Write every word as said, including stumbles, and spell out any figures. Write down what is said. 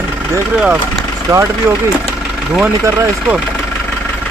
देख रहे हो आप, स्टार्ट भी हो गई, धुआं निकल रहा है इसको।